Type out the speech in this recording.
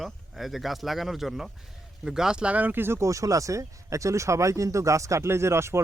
এই যে গাছ লাগানোর জন্য। কিন্তু গাছ লাগানোর কিছু কৌশল আছে। অ্যাকচুয়ালি সবাই কিন্তু গাছ কাটলেই যে রস পড়বে।